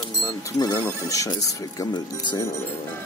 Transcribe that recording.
Mann, tu mir da noch den scheiß vergammelten Zähne oder was?